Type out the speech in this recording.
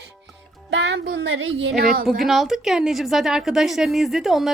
Ben bunları yeni aldım. Evet, bugün aldık ya anneciğim, zaten arkadaşlarını izledi. Onlar.